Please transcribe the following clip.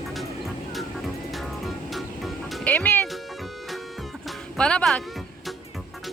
Emin. Bana bak.